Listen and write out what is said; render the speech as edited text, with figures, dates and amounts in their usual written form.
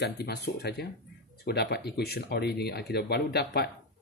Ganti masuk saja. So dapat equation origin, kita baru dapat.